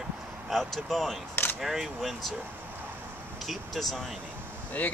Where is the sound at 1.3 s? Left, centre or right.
Left.